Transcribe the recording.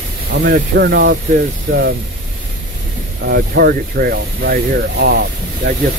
I'm going to turn off this target trail right here off. That gets